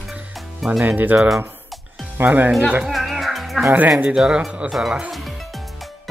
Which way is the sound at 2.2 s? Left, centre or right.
Right.